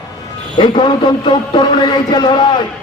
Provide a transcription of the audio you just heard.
এই গণতন্ত্র উত্তরণের এই যে লড়াই।